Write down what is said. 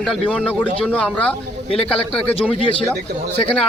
বিমাননগরীর জন্য আমরা এলে কালেক্টরকে জমি দিয়েছিলাম, সেখানে।